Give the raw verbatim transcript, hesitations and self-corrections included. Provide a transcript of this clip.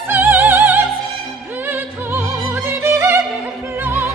(no speech)